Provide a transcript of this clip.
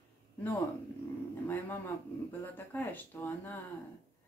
Но моя мама была такая, что она